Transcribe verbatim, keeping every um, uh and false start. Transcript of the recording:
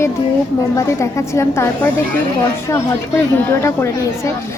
ধূপ মোমবাতি দেখাচ্ছিলাম, তারপর দেখি বর্ষা হট করে ভিডিওটা করে নিয়েছে।